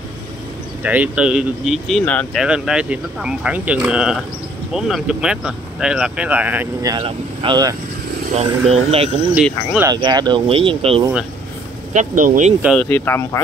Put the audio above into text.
Chạy từ vị trí nền chạy lên đây thì nó tầm khoảng chừng 40-50 mét rồi. Đây là cái là nhà lòng chợ rồi. Còn đường đây cũng đi thẳng là ra đường Nguyễn Văn Cừ luôn nè. Cách đường Nguyễn Văn Cừ thì tầm khoảng